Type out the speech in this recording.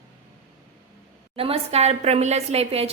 नमस्कार, प्रमिलाच लाईफ या.